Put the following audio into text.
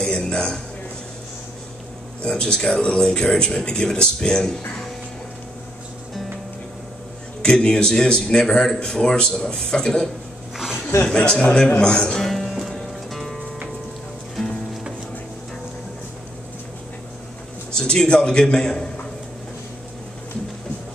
And I've just got a little encouragement to give it a spin. Good news is you've never heard it before, so if I fuck it up, it makes no never mind. It's a tune called A Good Man.